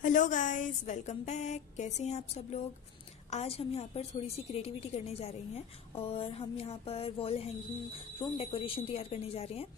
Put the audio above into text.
Hello guys, welcome back. कैसे हैं आप सब लोग? आज हम यहाँ पर थोड़ी सी क्रिएटिविटी करने जा रहे हैं और हम यहाँ पर wall hanging room decoration तैयार करने जा रहे हैं।